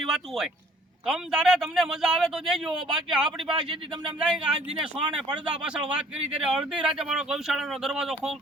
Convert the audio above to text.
વાતું હોય. તમ તારે તમને મજા આવે તો દેજો, બાકી આપણી પાસે જેથી તમને એમ થાય કે આજ દિને સોને પડદા પાછળ વાત કરી ત્યારે અડધી રાતે મારો ગૌશાળાનો દરવાજો.